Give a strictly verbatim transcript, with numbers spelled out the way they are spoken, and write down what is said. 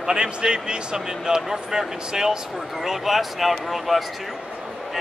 My name's Dave Neese. I'm in uh, North American sales for Gorilla Glass, now Gorilla Glass two.